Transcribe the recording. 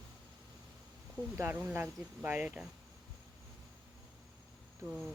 খুব দারুণ লাগছে বাইরেটা। তো।